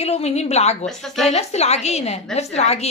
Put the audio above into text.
منين بالعجوه. هي نفس العجينة، نفس العجينة.